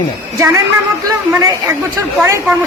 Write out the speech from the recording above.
জানেন না মতলব মানে এক বছর পরে কর্ম।